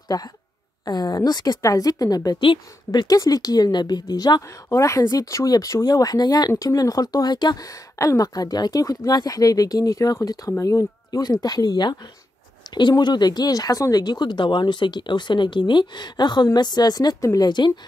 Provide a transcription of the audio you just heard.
تاع نص كاس تاع زيت النباتي بالكاس اللي كيلنا به déjà، وراح نزيد شوية بشوية وحنايا نكمل نخلطو هكا المقادير. لكن كنت نأتي حدا إذا كيني كنت تخميون يوسن تحلية يجي موجودة كي حصون ذاكي كوك دوان وسناكيني ناخذ مس سنة تملاجين.